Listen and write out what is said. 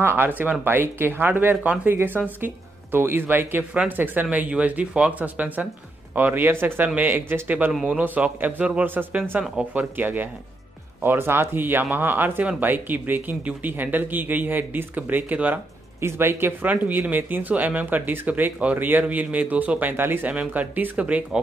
R7 bike के hardware configurations की, तो इस बाइक के फ्रंट सेक्शन में USD fork suspension और रियर सेक्शन में adjustable monoshock absorber suspension offer किया गया है। और साथ ही Yamaha R7 bike की braking duty handle की गई है डिस्क ब्रेक के द्वारा। इस बाइक के फ्रंट व्हील में 300 mm का डिस्क ब्रेक और रियर व्हील में 245 mm का डिस्क ब्रेक।